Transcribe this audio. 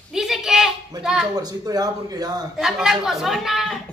Dice que Me eché un showercito ya porque ya la placozona.